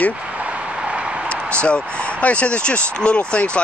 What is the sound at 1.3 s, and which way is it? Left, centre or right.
Speech, left.